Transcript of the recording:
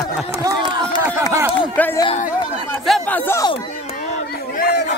¡Se pasó!